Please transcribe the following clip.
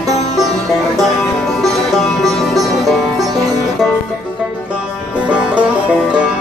(no speech)